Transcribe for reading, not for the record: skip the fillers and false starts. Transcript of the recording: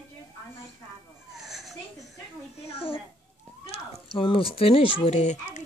Almost finished with it.